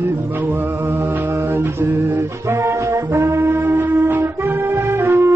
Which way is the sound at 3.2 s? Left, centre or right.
Right.